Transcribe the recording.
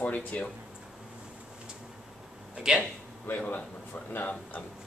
42. Again? Wait, hold on. No, I'm.